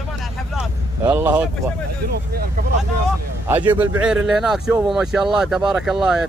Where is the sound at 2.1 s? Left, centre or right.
Right.